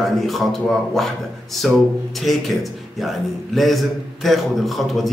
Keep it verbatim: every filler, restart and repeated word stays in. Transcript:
يعني خطوة واحدة. So take it، يعني لازم تاخد الخطوة دي.